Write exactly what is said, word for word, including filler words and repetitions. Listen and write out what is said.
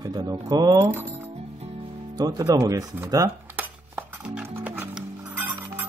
여기다 놓고 또 뜯어 보겠습니다.